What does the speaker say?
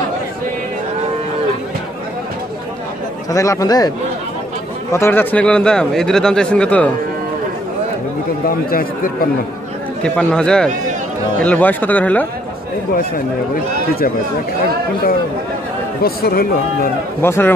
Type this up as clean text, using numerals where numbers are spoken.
সাথে এগুলো আপনাদের কত করে যাচ্ছেন এগুলোর দাম? এই দুটোর দাম চাইছেন কত? দুটোর দাম চাইছি 53। 53,000। এগুলোর বয়স কত করে হলো? এই বয়স হয়নি, ওই বছর হলো। বছরের।